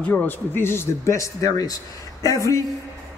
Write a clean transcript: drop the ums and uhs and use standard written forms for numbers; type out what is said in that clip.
Euros, but this is the best there is. Every